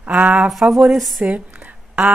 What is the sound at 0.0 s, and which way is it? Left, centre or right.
Speech, right.